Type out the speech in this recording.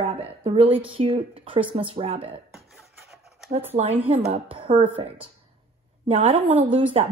Rabbit, the really cute Christmas rabbit. Let's line him up perfect. Now I don't want to lose that